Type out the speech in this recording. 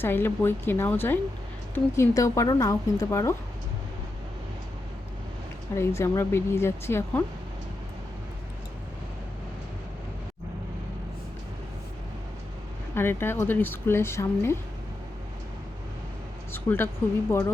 চাইলে বই কেনাও যায়, তুমি কিনতেও পারো, নাও কিনতে পারো। আর এই যে আমরা বেরিয়ে যাচ্ছি এখন। আর এটা ওদের স্কুলের সামনে। স্কুলটা খুবই বড়।